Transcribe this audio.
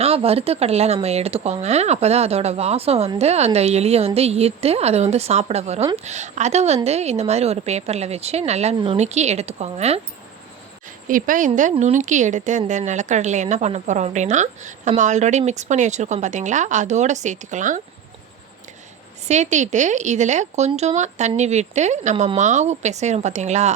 வறுத்த கடலை நம்ம எடுத்துக்கோங்க. அப்போ தான் அதோட வாசம் வந்து அந்த எலியை வந்து ஈர்த்து அதை வந்து சாப்பிட வரும். அதை வந்து இந்த மாதிரி ஒரு பேப்பரில் வச்சு நல்லா நுணுக்கி எடுத்துக்கோங்க. இப்போ இந்த நுணுக்கி எடுத்து இந்த நிலக்கடலை என்ன பண்ண போகிறோம் அப்படின்னா, நம்ம ஆல்ரெடி மிக்ஸ் பண்ணி வச்சுருக்கோம் பார்த்தீங்களா, அதோடு சேர்த்துக்கலாம். சேர்த்திட்டு இதில் கொஞ்சமாக தண்ணி விட்டு நம்ம மாவு பிசைகிறோம் பார்த்தீங்களா,